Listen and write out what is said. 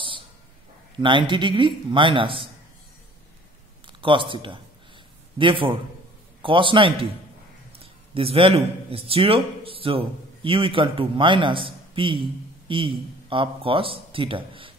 90 degree minus cos theta. Therefore, cos 90, this value is 0, so U equal to minus P E of cos theta.